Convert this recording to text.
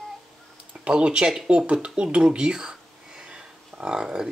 Получать опыт у других.